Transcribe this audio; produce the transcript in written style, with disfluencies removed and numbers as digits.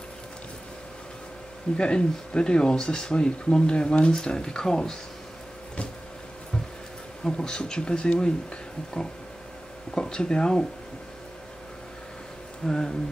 I'm getting videos this week, Monday and Wednesday, because I've got such a busy week. I've got to be out.